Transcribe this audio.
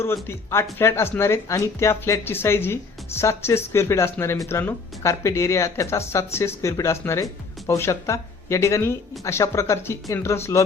वरती 8 फ्लॅट असणार आहेत आणि त्या फ्लॅटची साईज ही 700 स्क्वेअर फीट असणार आहे मित्रांनो. कार्पेट एरिया त्याचा 700 स्क्वेअर फीट असणार आहे. पाहू शकता, या ठिकाणी अशा प्रकारची एंट्रन्स लॉबी.